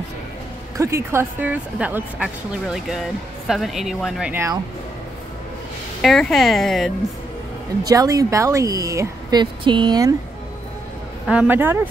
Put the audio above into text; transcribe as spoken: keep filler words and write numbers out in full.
Cookie clusters, that looks actually really good. seven eighty-one right now. Airheads, Jelly Belly, fifteen. Uh, my daughter